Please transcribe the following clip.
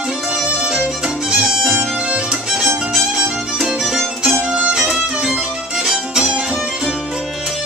(no speech)